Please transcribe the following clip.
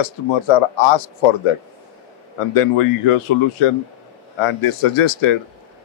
Customers are asked for that, and then we hear solution, and they suggested.